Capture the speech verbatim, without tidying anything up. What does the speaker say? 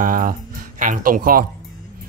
Hàng tồn kho.